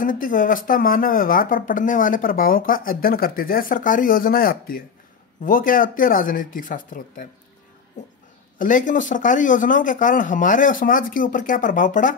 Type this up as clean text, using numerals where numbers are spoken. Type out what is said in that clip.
राजनीतिक व्यवस्था मानव व्यवहार पर पड़ने वाले प्रभावों का अध्ययन करती है। जैसे सरकारी योजनाएं आती है वो क्या होती है, राजनीतिक शास्त्र होता है। लेकिन उस सरकारी योजनाओं के कारण हमारे समाज के ऊपर क्या प्रभाव पड़ा।